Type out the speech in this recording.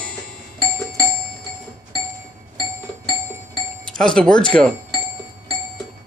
How's the words go?